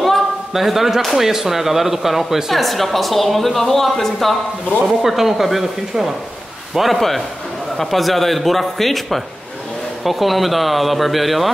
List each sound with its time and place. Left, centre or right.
0.5 s speech: centre
2.5 s a woman's voice: centre
4.8 s speech: centre
7.0 s a woman's voice: centre